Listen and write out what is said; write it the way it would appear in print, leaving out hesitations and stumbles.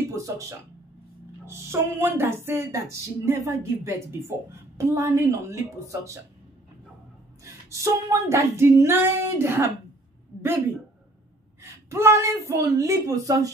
Liposuction. Someone that said that she never give birth before, planning on liposuction. Someone that denied her baby, planning for liposuction.